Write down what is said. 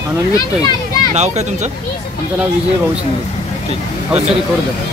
आणून विकतो इथे. नाव काय तुमचं? आमचं नाव विजय भाऊ शिंदे. ठीक. अवसरी खुर्द.